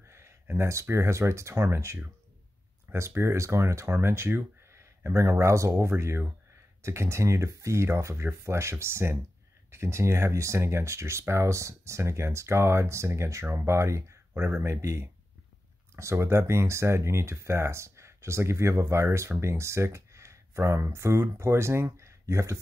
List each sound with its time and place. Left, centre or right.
0.0 s speech: right
3.2 s speech: right
14.3 s speech: right